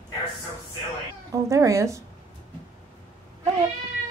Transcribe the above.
They're so silly. Oh, there he is. Hello.